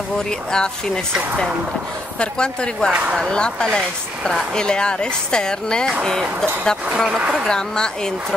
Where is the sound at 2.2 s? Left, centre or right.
Centre.